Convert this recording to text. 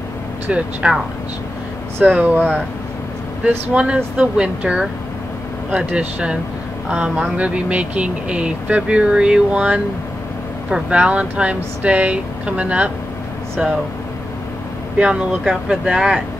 To a challenge. So this one is the winter edition. I'm going to be making a February one for Valentine's Day coming up, so be on the lookout for that.